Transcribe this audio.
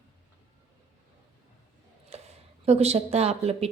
बघू शकता आपलं पीठ.